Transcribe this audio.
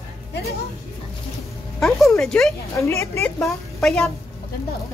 Kangkong na, Joy. Ang liit-liit ba? Payat. Maganda oh.